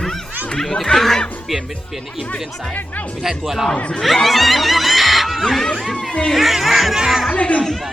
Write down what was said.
เดี๋ยวจะเปลี่ยนไอ้อิ่มไปเล่นซ้าย ไม่ใช่ตัวเรา 14 หมายเลข 1